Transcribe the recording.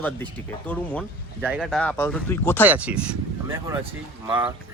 ডিস্ট্রিক্টে। তো রুমন, জায়গাটা আপাতত তুই কোথায় আছিস? আমি এখন আছি মা।